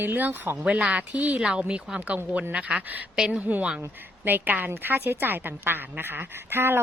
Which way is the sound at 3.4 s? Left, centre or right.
Right.